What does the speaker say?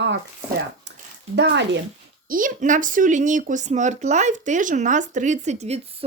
Акція. Далі. І на всю лінійку Smart Life теж у нас 30%.